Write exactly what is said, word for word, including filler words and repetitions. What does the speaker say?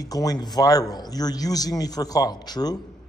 Going viral. You're using me for clout, true?